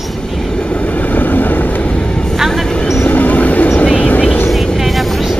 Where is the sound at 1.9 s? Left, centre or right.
Left.